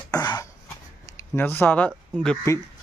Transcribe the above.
ഇതിനകത്ത് സാധാ ഗപ്പി.